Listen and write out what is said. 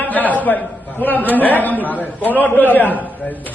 છે તારું ભાઈ? હે? કોનો અડ્ડો છે આ?